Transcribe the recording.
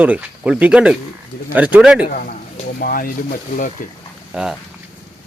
കുളിപ്പിക്കണ്ട്, വരച്ചൂടെ. ഒമാനിലും മറ്റുള്ളതൊക്കെ. ആ.